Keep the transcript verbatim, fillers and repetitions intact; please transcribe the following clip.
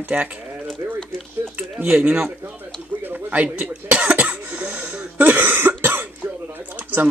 Deck. Yeah, you know, I did. Some.